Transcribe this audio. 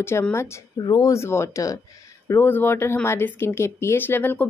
चम्मच rose water. Rose water हमारी skin के पीएच लेवल को।